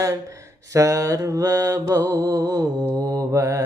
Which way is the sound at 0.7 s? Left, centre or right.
Right.